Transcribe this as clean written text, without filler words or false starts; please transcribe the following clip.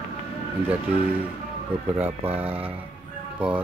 menjadi beberapa pot.